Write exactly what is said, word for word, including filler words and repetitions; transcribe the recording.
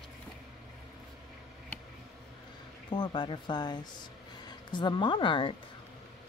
Poor butterflies. 'Cause the monarch